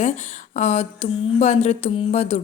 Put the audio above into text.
ತುಂಬ ಅಂದರೆ ತುಂಬ ದೊಡ್ಡ.